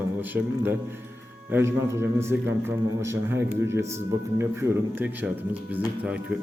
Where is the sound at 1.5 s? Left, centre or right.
Centre.